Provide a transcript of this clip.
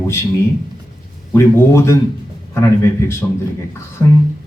오심이 우리 모든 하나님의 백성들에게 큰